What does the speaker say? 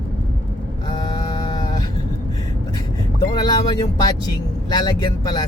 Doon ko nalaman yung patching, lalagyan pala.